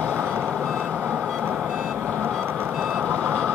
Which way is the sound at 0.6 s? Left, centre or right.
Centre.